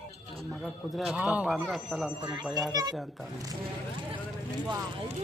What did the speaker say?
ನಮ್ಮ ಮಗ ಕುದುರೆ ಹತ್ತಪ್ಪ ಅಂದರೆ ಹತ್ತಲ್ಲ ಅಂತಾನೆ, ಭಯ ಆಗುತ್ತೆ ಅಂತಾನೆ.